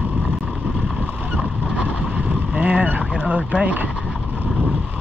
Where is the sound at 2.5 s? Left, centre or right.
Right.